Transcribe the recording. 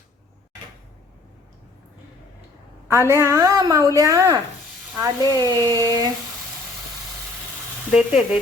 आले हा माऊल्या, आले, देते.